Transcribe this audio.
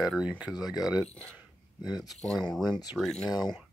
Battery, because I got it in its final rinse right now.